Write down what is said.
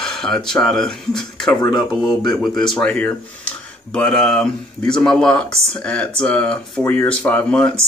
I try to cover it up a little bit with this right here. But these are my locks at 4 years, 5 months.